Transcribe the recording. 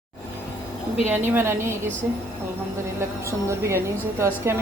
বিরিয়ানি বানানি হয়ে গেছে, আলহামদুলিল্লাহ, খুব সুন্দর বিরিয়ানি হয়েছে। তো আজকে আমি